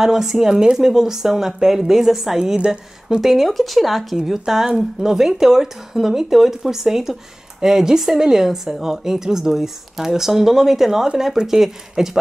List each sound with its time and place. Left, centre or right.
0.0 s a woman's voice: centre
2.5 s a woman's voice: centre
3.2 s a woman's voice: centre